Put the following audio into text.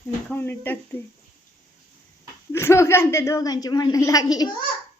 आणि खाऊनच टाकते. दोघांचे म्हणणं लागले.